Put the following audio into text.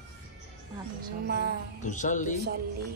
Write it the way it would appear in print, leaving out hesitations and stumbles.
Tusalli.